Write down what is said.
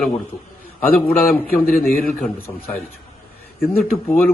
കൊടുത്തു. അതുകൂടാതെ മുഖ്യമന്ത്രിയെ നേരിൽ കണ്ട് സംസാരിച്ചു. എന്നിട്ട് പോലും.